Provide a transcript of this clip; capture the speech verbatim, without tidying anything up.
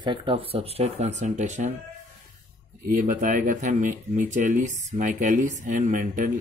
Effect of substrate concentration ये बताया गया था Michaelis Michaelis and Menten.